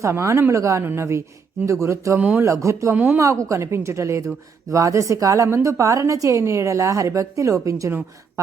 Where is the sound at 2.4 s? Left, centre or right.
Right.